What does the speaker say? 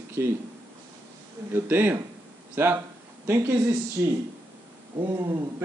Que eu tenho, certo? Tem que existir um.